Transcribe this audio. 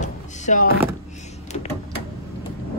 So.